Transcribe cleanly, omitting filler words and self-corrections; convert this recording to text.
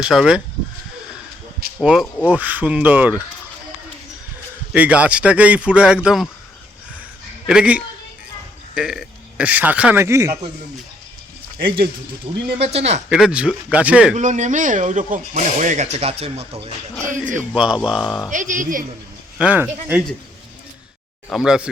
হবে। ও ও সুন্দর এই গাছটাকেই পুরো একদম, এটা কি শাখা নাকি? এই যে ঝুড়ি নেমেছে না, এটা গাছের ঝুড়িগুলো নেমে ওইরকম মানে হয়ে গেছে, গাছের মতো হয়ে গেছে। আরে বাবা, হ্যাঁ এই যে আমরা।